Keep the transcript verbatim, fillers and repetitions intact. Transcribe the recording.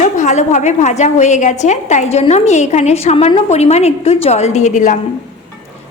ভালোভাবে ভাজা হয়ে গেছে, তাই জন্য আমি এখানে সামান্য পরিমাণ একটু জল দিয়ে দিলাম।